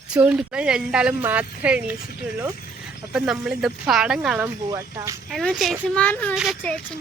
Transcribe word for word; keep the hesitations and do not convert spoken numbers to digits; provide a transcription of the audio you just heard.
ചോണ്ട് രണ്ടാളും മാത്രമേ എണീച്ചിട്ടുള്ളൂ. അപ്പം നമ്മളിത് പാടം കാണാൻ പോവാട്ടാ. ഞങ്ങൾ ചേച്ചിമാരൊക്കെ ചേച്ചി.